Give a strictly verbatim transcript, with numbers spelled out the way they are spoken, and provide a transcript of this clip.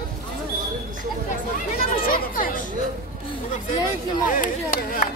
أنا ما شفتش.